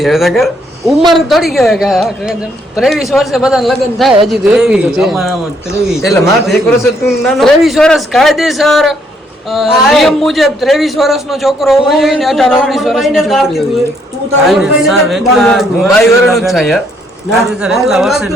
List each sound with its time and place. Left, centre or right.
0.0 s a man's voice: centre